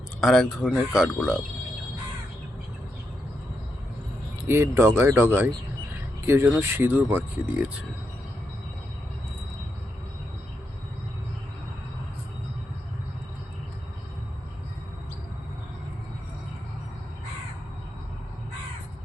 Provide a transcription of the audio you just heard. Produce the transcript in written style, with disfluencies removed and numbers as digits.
আর এক ধরনের কাঠগোলাপ। এর ডগায় ডগায় কেউ যেন সিঁদুর মাখিয়ে দিয়েছে।